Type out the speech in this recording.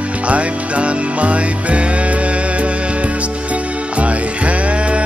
I've done my best. I have.